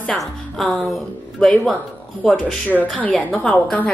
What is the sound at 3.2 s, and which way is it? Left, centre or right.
Speech, centre.